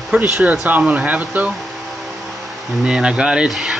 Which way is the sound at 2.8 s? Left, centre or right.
Centre.